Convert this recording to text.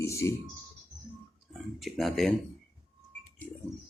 Check natin.